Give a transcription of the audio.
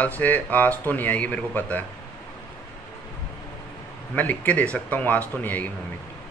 से आज तो नहीं आएगी, मेरे को पता है, मैं लिख के दे सकता हूँ, आज तो नहीं आएगी मम्मी।